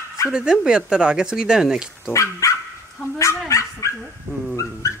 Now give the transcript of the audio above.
それ全部やったらあげすぎだよね、きっと。うん。半分ぐらいにしとく？うん。